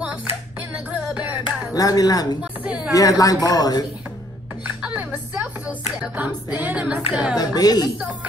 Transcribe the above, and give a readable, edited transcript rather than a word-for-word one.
In the club, everybody. Love me, love me. Yeah, it's like boys. I made myself feel sick. I'm standing myself. The beat.